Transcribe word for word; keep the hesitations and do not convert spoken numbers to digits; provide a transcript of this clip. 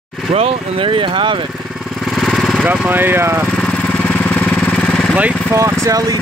Well, and there you have it. I got my uh, Litefox L E